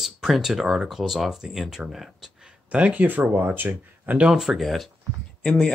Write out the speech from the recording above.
printed articles off the internet. Thank you for watching, and don't forget, in the